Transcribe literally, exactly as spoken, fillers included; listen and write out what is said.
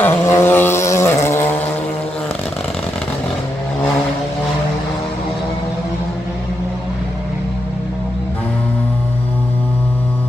(no speech)